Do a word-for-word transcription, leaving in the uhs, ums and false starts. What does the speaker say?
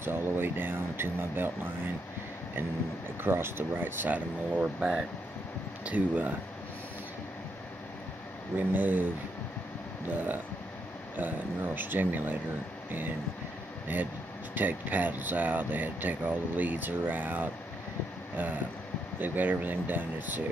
All the way down to my belt line and across the right side of my lower back to uh, remove the uh, neurostimulator, and they had to take the paddles out, they had to take all the leads are out. Uh, they've got everything done. It's